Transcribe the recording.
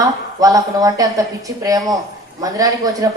వాళ్ళకు నువ్వంటే అంత పిచ్చి ప్రేమ. మందిరానికి వచ్చిన.